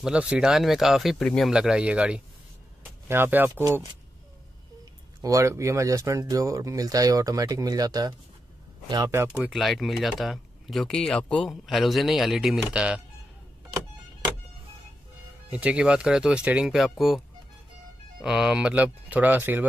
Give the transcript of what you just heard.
मतलब सीडान में काफ़ी प्रीमियम लग रहा है ये गाड़ी। यहाँ पे आपको ORVM adjustment जो मिलता है ऑटोमेटिक मिल जाता है। यहाँ पे आपको एक लाइट मिल जाता है जो कि आपको हेलोजन नहीं LED मिलता है। नीचे की बात करें तो स्टीयरिंग पे आपको मतलब थोड़ा सिल्वर।